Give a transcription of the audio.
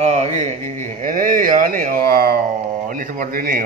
Oh, ini ya, ini. Wow, ini seperti ini.